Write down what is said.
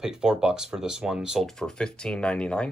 Paid $4 for this one, sold for $15.99.